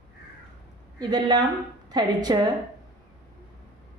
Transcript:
ഇതെല്ലാം ധരിച്ച്.